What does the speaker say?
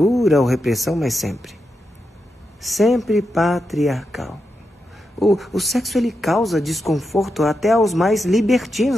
Ou repressão, mas sempre. Sempre patriarcal. O sexo ele causa desconforto até aos mais libertinos.